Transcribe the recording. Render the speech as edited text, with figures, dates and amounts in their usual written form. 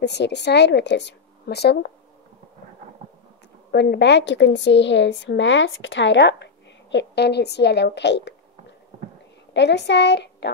You can see the side with his muscle. On the back, you can see his mask tied up and his yellow cape. The other side, the